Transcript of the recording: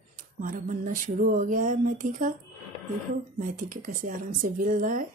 हमारा बनना शुरू हो गया है मेथी का। देखो मेथी का कैसे आराम से बेल रहा है।